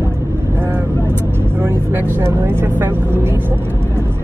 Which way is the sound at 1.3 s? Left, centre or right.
Right.